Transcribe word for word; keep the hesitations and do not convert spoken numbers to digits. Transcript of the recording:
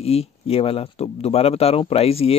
ई ये वाला। तो दोबारा बता रहा हूँ, प्राइस ये।